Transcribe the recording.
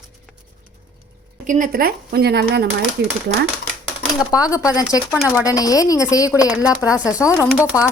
கிண்ணத்தில் கொஞ்சம் நல்லா நம்ம அழுத்தி விட்டுக்கலாம். நீங்கள் பாகுப்பதம் செக் பண்ண உடனேயே நீங்கள் செய்யக்கூடிய எல்லா ப்ராசஸும் ரொம்ப.